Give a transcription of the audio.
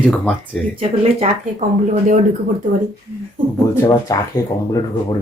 ঘুমাচ্ছে। ইচ্ছা করলে চা খেয়ে কম্বলের মধ্যেও ঢুকে পড়তে পারি। বলছে আবার চা খেয়ে কম্বলে ঢুকে পড়বে।